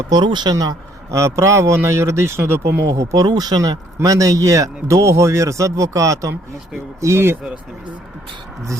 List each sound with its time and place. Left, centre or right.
0.1 s speech: right
1.1 s speech: right
3.2 s speech: right